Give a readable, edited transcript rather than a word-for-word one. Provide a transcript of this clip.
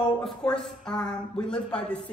Of course, we live by the sea.